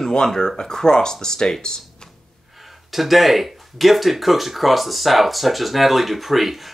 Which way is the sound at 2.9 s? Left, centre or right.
Centre.